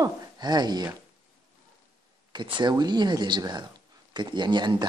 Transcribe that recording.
ها هي كتساوي لي هاد العجب هذا، يعني عندها.